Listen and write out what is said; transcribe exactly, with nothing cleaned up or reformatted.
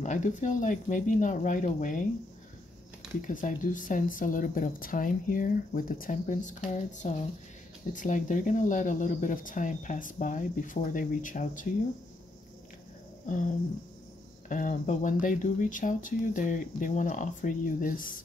I do feel like maybe not right away, because I do sense a little bit of time here with the Temperance card. So it's like they're gonna let a little bit of time pass by before they reach out to you. Um, uh, but when they do reach out to you, they, they wanna offer you this.